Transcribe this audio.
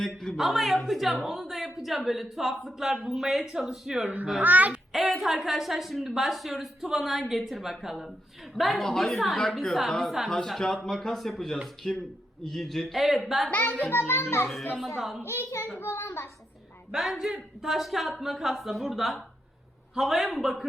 Ama yapacağım, onu da yapacağım, böyle tuhaflıklar bulmaya çalışıyorum böyle. Evet arkadaşlar, şimdi başlıyoruz. Tuvana getir bakalım. Ben bir Ama hayır, saniye, bir saniye, bir saniye, bir saniye. Taş kağıt makas yapacağız. Kim yiyecek? Evet, ben öyle Bence babam başlasın. baslama İlk önce babam başlasın bence. Bence taş kağıt makasla burada. Havaya mı bakıyoruz?